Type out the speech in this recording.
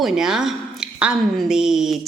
പുനഃ അംദി.